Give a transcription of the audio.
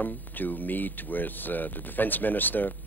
To meet with the defense minister.